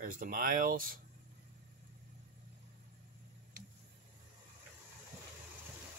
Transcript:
There's the miles.